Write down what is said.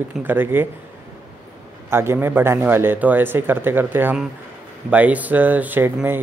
करके आगे में बढ़ाने वाले हैं। तो ऐसे ही करते करते हम 22 शेड में।